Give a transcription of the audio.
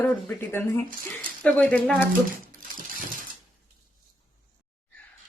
ಹೊಡೆದ್ಬಿಟ್ಟಿದ್ದಾನೆ. ತಗೋ, ಇದೆಲ್ಲ ಹಾಕು.